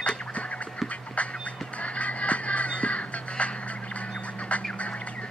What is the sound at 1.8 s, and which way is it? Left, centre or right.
Music, left.